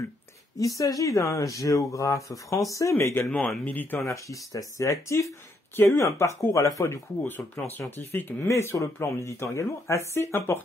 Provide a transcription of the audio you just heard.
Il s'agit d'un géographe français, mais également un militant anarchiste assez actif, qui a eu un parcours à la fois du coup sur le plan scientifique, mais sur le plan militant également, assez important.